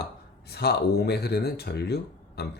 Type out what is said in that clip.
4옴에 흐르는 전류 암페어.